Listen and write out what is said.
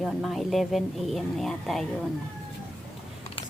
Mga 11 a.m. na yata yun.